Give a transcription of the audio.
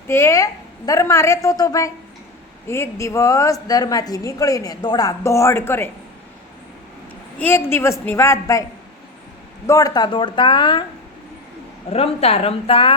તે દરમાં રહેતો તો ભાઈ. એક દિવસ દરમાંથી નીકળીને દોડા દોડ કરે. એક દિવસની વાત ભાઈ, દોડતા દોડતા, રમતા રમતા.